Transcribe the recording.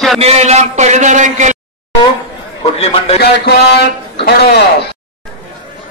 नीलाम पडदारांके. कुठली मंडळी? गायकवाड खडस.